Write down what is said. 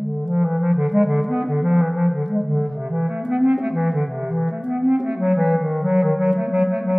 (no speech)